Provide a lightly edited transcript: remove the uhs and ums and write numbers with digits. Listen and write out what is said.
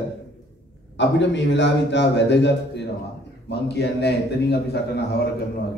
අපිට මේ වෙලාවේ ඉතා වැදගත් වෙනවා. මං කියන්නේ එතනින් අපි සටන අහවර කරනවා.